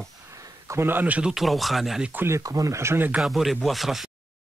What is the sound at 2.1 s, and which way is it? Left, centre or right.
Speech, right.